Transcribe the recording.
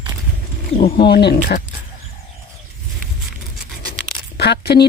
โอ้โหแน่นคัก ผักชนิด